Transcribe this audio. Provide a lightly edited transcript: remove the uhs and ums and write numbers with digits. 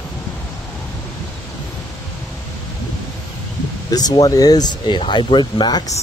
This one is a Hybrid Max.